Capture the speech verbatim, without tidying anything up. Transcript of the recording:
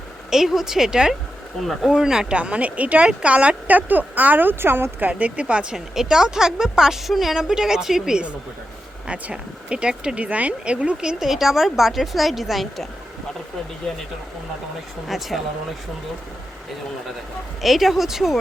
এই হচ্ছে এটার ওড়নাটা। ওড়নাটা, মানে এটার কালারটা তো আরো চমৎকার দেখতে পাচ্ছেন। এটাও থাকবে পাঁচশো নিরানব্বই টাকায় থ্রি পিস। পাঁচশো নিরানব্বই টাকা। আচ্ছা, এটা একটা ডিজাইন, এগুলো কিন্তু এটা আবার বাটারফ্লাই ডিজাইনটা। বাটারফ্লাই ডিজাইন, এটার ওড়নাটা অনেক সুন্দর, আচ্ছা। কালার অনেক সুন্দর। এই যে ওড়নাটা দেখেন। এইটা হচ্ছে।